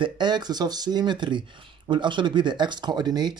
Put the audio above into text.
The axis of symmetry will actually be the x coordinate.